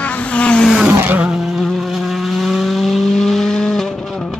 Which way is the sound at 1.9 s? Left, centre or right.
Centre.